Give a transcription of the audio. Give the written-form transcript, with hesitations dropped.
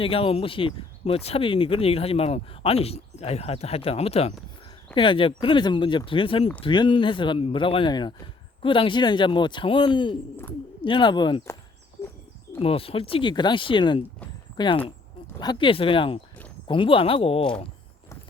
얘기하면 무시 뭐 차별이니 그런 얘기를 하지만은 아니, 하여튼 아무튼 그러니까 이제 그러면서 뭐 이제 부연해서 뭐라고 하냐면은 그 당시에는 이제 뭐 창원 연합은 뭐 솔직히 그 당시에는 그냥 학교에서 그냥 공부 안 하고.